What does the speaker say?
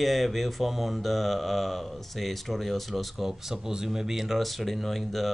A waveform on the say storage oscilloscope. Suppose you may be interested in knowing the